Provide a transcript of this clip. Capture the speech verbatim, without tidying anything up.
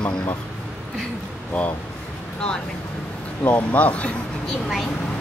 มากๆ ว้าว ร้อนไหม ร้อนมาก อิ่มไหม